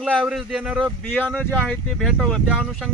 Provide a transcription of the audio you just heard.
Average देणारं बियाणं जे आहे ते भेटावं, त्या अनुषंगाने.